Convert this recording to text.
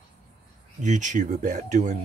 YouTube about doing